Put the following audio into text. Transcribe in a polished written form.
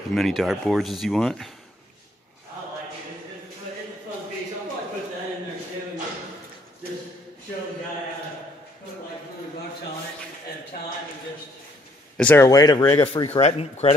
As many dartboards as you want. I like it. It's a fun piece. I'll probably put that in there too and just show the guy how to put like $100 on it at a time and just. Is there a way to rig a free credit